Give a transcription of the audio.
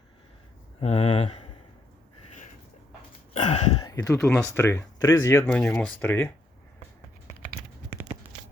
І тут у нас три. Три з'єднуємо з 3.